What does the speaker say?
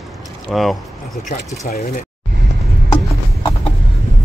Wow. That's a tractor tyre, isn't it?